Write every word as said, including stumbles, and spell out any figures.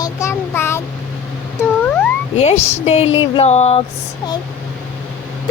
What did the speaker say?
Welcome back to Yash Daily Vlogs.